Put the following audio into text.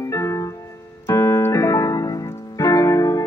(no speech)